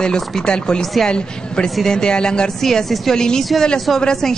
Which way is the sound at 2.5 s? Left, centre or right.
Centre.